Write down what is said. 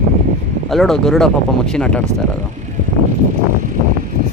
ಅಲ್ಲೋಡು ಗರುಡ ಪಾಪ ಮಕ್ಷಿನ ಆಟ ಆಡಿಸ್ತಾ ಇರೋದು.